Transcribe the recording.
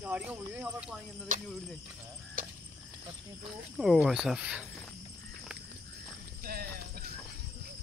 ओ भाई साहब।